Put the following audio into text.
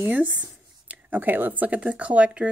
Okay, let's look at the collector's